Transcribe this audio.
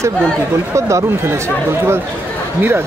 Goalkeeper দারুণ খেলেছে, goalkeeper Miraj.